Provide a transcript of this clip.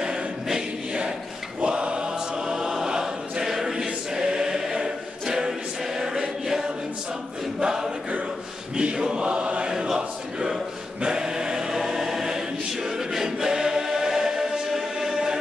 Maniac, wild, so wild, tearing his hair and yelling something about a girl. Me oh my, lost a girl. Man, oh man, you should have been there.